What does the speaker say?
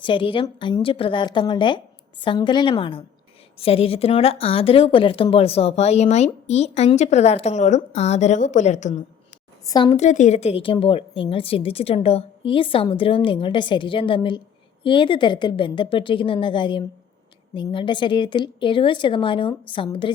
ശരീരം 5 പദാർത്ഥങ്ങളുടെ സങ്കലനമാണ്. ശരീരത്തിനോട് ആദരവ് പുലർത്തുമ്പോൾ സ്വാഭാവികമായും ഈ 5 പദാർത്ഥങ്ങളോടും ആദരവ് പുലർത്തുന്നു. സമുദ്രതീരത്തിരിക്കുമ്പോൾ നിങ്ങൾ ചിന്തിച്ചിട്ടുണ്ടോ, ഈ സമുദ്രവും നിങ്ങളുടെ ശരീരം തമ്മിൽ ഏത് തരത്തിൽ ബന്ധപ്പെട്ടിരിക്കുന്നു എന്ന കാര്യം? നിങ്ങളുടെ ശരീരത്തിൽ 70% സമുദ്ര.